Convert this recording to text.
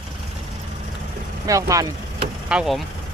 แม่พันธุ์ครับผม